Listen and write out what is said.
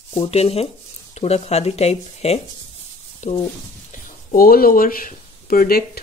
Cotton है, थोड़ा khadi type है। तो all over product.